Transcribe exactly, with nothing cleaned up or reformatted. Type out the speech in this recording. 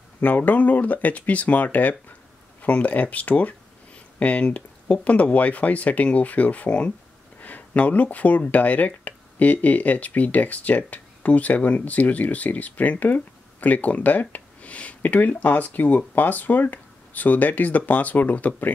Now download the H P Smart app from the App Store and open the Wi-Fi setting of your phone. Now look for direct A A H P DeskJet two seven zero zero series printer. Click on that. It will ask you a password. So that is the password of the printer.